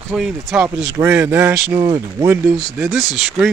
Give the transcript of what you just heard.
Clean the top of this Grand National and the windows. Now this is